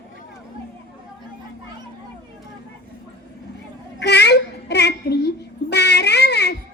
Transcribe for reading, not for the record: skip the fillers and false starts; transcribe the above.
काल रात्री 12 वाजता.